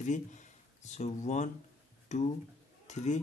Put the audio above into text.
3. So 1 2 3.